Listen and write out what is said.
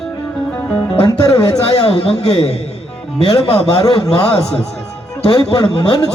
અંતર વેચાયા ઉમંગે, મેળમાં બારો માસ, તોય પણ મન.